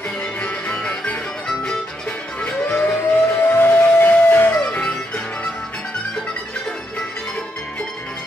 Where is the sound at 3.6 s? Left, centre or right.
Left.